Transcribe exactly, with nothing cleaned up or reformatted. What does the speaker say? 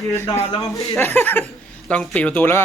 ยืนนอนแล้วมั้งพี่ ต้องปิดประตูแล้วก็